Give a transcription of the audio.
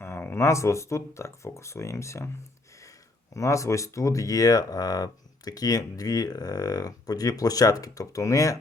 У нас ось тут, так, фокусуємося. У нас ось тут є такі дві по дві площадки. Тобто вони